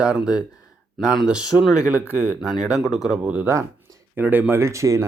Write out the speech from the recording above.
சார்ந்து நான் அந்த சூழ்நிலைகளுக்கு நான் இடம் கொடுக்கிற போது தான் என்னுடைய மகிழ்ச்சியை நான்.